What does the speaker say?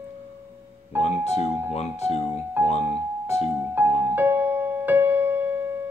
1, 2, 1, 2, 1, 2, 1.